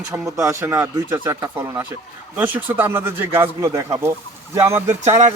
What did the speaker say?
সম্মত আসে না, দুইটা চারটা ফলন আসে। দর্শক শ্রোতা, আপনাদের যে গাছগুলো দেখাবো, যে আমাদের চারা।